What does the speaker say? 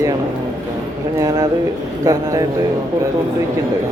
പക്ഷെ ഞാനത് കറക്റ്റായിട്ട് കൊടുത്തുകൊണ്ടിരിക്കുന്നുണ്ട്.